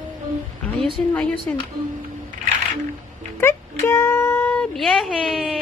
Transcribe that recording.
Ayusin mo, ayusin. Good job! Yay!